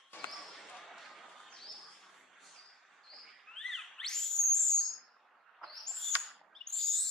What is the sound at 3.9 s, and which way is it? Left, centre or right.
Owl, centre.